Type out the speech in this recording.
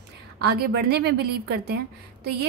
आगे बढ़ने में बिलीव करते हैं। तो ये।